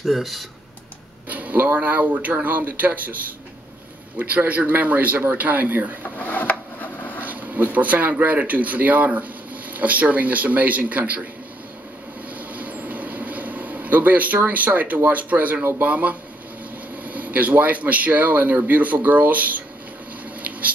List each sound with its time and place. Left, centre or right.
0.0 s speech: centre
1.3 s speech: right
4.2 s speech: right
6.1 s a sound: left
7.2 s speech: right
12.4 s a sound: right
14.5 s speech: right